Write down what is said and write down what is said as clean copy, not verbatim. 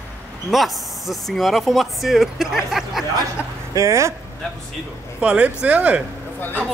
Nossa senhora, fumaceiro. É? Não é possível. Falei pra você, velho.